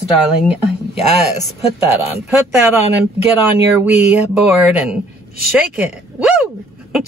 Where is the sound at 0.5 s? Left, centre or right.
Centre.